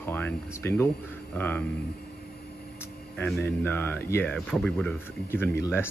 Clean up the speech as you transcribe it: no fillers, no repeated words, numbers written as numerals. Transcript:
Behind the spindle. And then, yeah, it probably would have given me less